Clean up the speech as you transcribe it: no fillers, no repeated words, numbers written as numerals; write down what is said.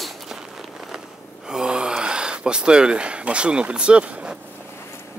Поставили машину прицеп.